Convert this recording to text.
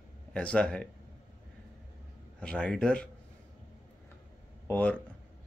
ऐसा है, राइडर और।